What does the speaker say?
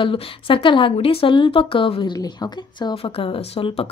Circle ಹಾಕ್ಬಿಡಿ, ಸ್ವಲ್ಪ curve ಇರಲಿ. ಓಕೆ, ಸ್ವಲ್ಪ.